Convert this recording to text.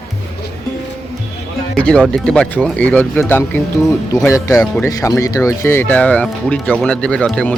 এই যে রথ দেখতে পাচ্ছ, এই রথগুলোর দাম কিন্তু 2000 টাকা করে। সামনে যেটা রয়েছে এটা পুরীর জগন্নাথ দেবের রথের মতো।